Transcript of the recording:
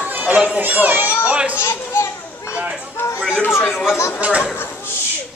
Electrical current. We're going to demonstrate an electrical current here.